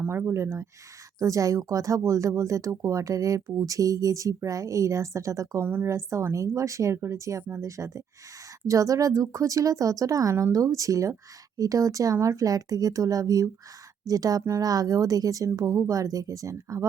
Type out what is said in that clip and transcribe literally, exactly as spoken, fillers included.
আমার বলে নয়। তো যাই হোক, কথা বলতে বলতে তো কোয়ার্টারে পৌঁছেই গেছি প্রায়। এই রাস্তাটা তো কমন রাস্তা, অনেকবার শেয়ার করেছি আপনাদের সাথে। যতটা দুঃখ ছিল ততটা আনন্দও ছিল। এটা হচ্ছে আমার ফ্ল্যাট থেকে তোলা ভিউ, যেটা আপনারা আগেও দেখেছেন, বহুবার দেখেছেন। আবার।